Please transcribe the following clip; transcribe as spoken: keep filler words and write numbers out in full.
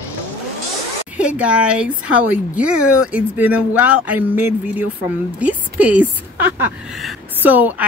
Hey guys, how are you? It's been a while I made video from this space. So I